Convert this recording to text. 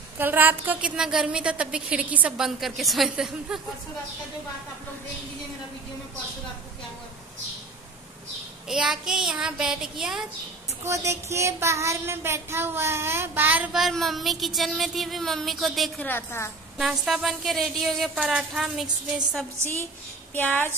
कल रात को कितना गर्मी था तब भी खिड़की सब बंद करके सोए थे हम लोग। परसों रात का जो बात आप लोग देख लीजिए मेरा वीडियो में, परसों रात को क्या हुआ था। ये आके यहाँ बैठ गया। इसको देखिए बाहर में बैठा हुआ है, बार बार मम्मी किचन में थी भी मम्मी को देख रहा था। नाश्ता बन के रेडी हो गया, पराठा, मिक्स वेज सब्जी, प्याज।